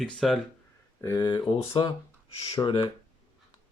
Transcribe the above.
Piksel olsa şöyle.